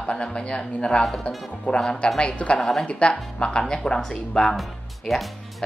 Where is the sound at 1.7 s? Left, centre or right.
Left.